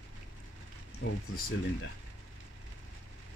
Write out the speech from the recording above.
of the cylinder.